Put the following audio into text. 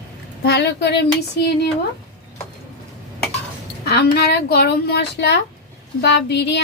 ভালো করে মিশিয়ে নেব। আপনারা গরম মশলা বা বিরিয়ানি।